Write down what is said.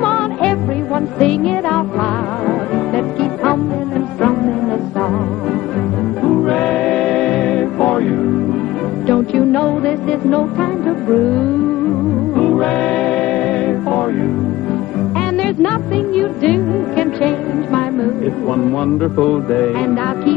On, everyone, sing it out loud. Let's keep humming and strumming the song. Hooray for you. Don't you know this is no time to brood? Hooray for you. And there's nothing you do can change my mood. It's one wonderful day. And I'll keep